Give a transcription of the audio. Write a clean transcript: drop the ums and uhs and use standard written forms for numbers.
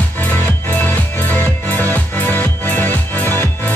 (no speech)